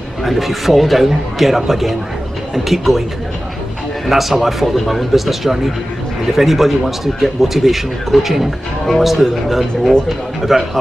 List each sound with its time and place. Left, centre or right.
0.2 s speech: centre
4.1 s speech: centre